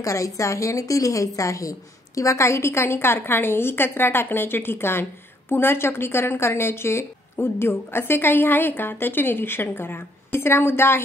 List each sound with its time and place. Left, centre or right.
0.0 s a woman's voice: left